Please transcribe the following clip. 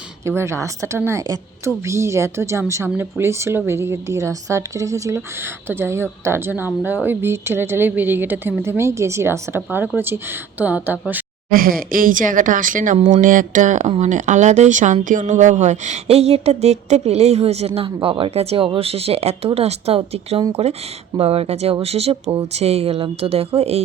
এবার রাস্তাটা না এত ভিড়, এত জ্যাম, সামনে পুলিশ ছিল, ব্যারিকেড দিয়ে রাস্তা আটকে রেখেছিল। তো যাই হোক, তার জন্য আমরা ওই ভিড় ঠেলে ঠেলেই ব্যারিকেডে থেমে থেমেই গেছি, রাস্তাটা পার করেছি। তো তারপর হ্যাঁ, এই জায়গাটা আসলে না মনে একটা মানে আলাদাই শান্তি অনুভব হয়। এই গেটটা দেখতে পেলেই হয়েছে না, বাবার কাছে অবশেষে এত রাস্তা অতিক্রম করে বাবার কাছে অবশেষে পৌঁছেই গেলাম। তো দেখো এই।